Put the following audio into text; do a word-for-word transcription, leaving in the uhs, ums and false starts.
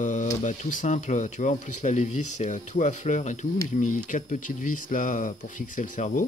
Euh, bah, tout simple, tu vois, en plus là les vis c'est tout à fleurs et tout. J'ai mis quatre petites vis là pour fixer le servo.